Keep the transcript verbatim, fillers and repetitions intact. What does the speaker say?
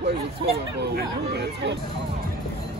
Play with toilet bowl.